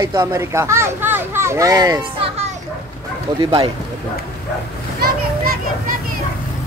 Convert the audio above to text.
To America. Hi, hi, hi. Yes. Hi, hi. What do you buy? Vlogger, vlogger, vlogger.